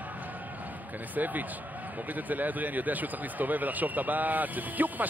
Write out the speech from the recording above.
קנסביץ' מוריד את זה לאדריאן, יודע שהוא צריך להסתובב ולחשוב טבעת, זה בדיוק מה